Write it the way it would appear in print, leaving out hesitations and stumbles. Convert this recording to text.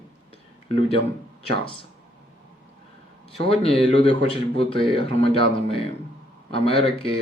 людям час. Сьогодні люди хочуть бути громадянами Америки.